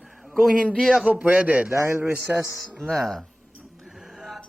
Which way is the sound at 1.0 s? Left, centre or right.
Right.